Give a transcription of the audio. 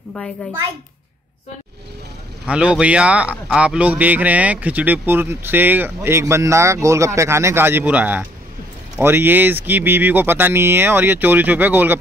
Bye guys. Hello भैया, आप लोग देख रहे हैं खिचड़ीपुर से एक बंदा गोलगप्पे खाने गाजीपुर आया है और ये इसकी बीवी को पता नहीं है और ये चोरी छुपे गोलगप्पे।